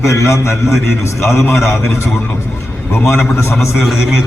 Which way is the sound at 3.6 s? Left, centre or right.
Centre.